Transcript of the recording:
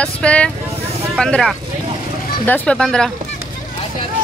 10 पे 15, 10 पे 15।